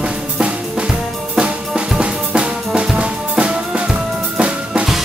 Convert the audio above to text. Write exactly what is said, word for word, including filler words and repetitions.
(no speech)